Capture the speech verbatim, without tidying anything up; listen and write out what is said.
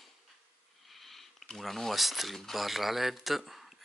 Una nuova barra L E D.